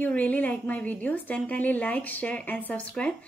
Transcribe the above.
You really like my videos, then kindly like, share and subscribe.